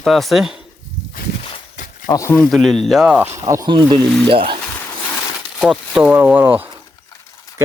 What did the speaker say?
আছে। আলহামদুলিল্লাহ, আলহামদুলিল্লাহ, কত বড় বড়।